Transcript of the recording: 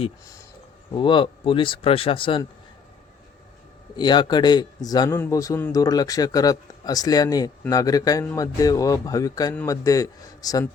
व पोलीस प्रशासन याकडे जाणून बुजून दुर्लक्ष करत असल्याने नागरिकांमध्ये व भाविकांमध्ये.